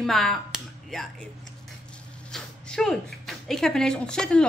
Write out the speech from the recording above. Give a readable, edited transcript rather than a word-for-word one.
Maar ja, sorry. Ik heb ineens ontzettend